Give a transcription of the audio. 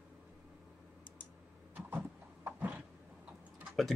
But the